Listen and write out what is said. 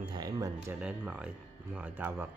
Thể mình cho đến mọi mọi tạo vật.